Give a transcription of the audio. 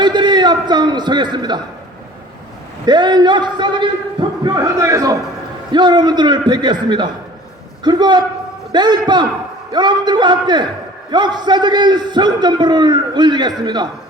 저희들이 앞장서겠습니다. 내일 역사적인 투표 현장에서 여러분들을 뵙겠습니다. 그리고 내일 밤 여러분들과 함께 역사적인 승전보를 울리겠습니다.